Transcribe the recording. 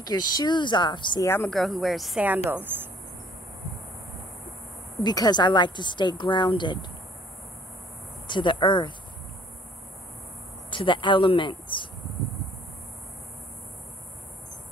Your shoes off. See, I'm a girl who wears sandals because I like to stay grounded to the earth, to the elements.